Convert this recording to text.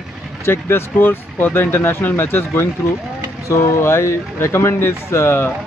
Check the scores for the international matches going through. So I recommend this.